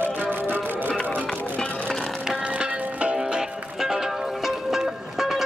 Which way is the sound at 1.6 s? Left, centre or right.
Centre.